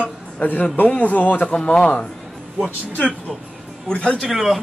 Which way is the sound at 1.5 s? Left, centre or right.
Left.